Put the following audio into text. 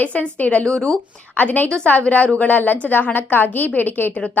Licence ನೀಡಲು ರು 15,000 ರುಗಳ ಲಂಚದ ಹಣಕ್ಕಾಗಿ ಬೇಡಿಕೆ ಇಟ್ಟಿರುತ್ತಾರೆ.